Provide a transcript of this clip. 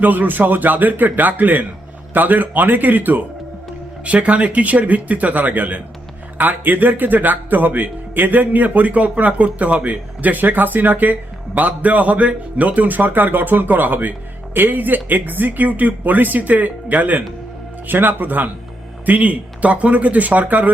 নজরুল সহ যাদেরকে ডাকলেন তাদের অনেকেরই তো সেখানে কিসের ভিত্তিতে তারা গেলেন? আর এদেরকে যে ডাকতে হবে, এদের নিয়ে পরিকল্পনা করতে হবে যে শেখ হাসিনাকে বাদ দেওয়া হবে, নতুন সরকার গঠন করা হবে। এই যে এক্সিকিউটিভ পলিসিতে গেলেন সেনাপ্রধান, তিনি তখনও কিন্তু সরকার।